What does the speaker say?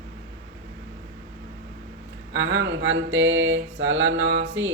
Ahaṃ bhante saraṇo